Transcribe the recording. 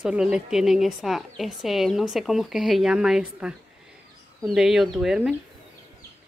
Solo les tienen ese, no sé cómo es que se llama esta, donde ellos duermen.